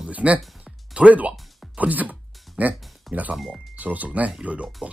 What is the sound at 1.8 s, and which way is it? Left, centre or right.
Speech, right.